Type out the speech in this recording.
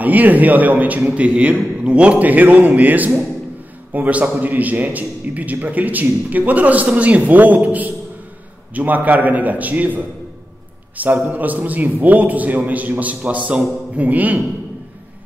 Ir realmente num terreiro, no outro terreiro ou no mesmo, conversar com o dirigente e pedir para que ele tire. Porque quando nós estamos envoltos de uma carga negativa, sabe, quando nós estamos envoltos realmente de uma situação ruim,